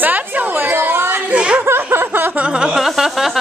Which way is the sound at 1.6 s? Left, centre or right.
Right.